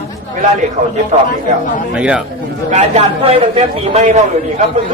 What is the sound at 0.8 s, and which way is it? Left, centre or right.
Speech, right.